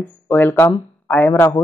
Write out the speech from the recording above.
Welcome, I am Rahul.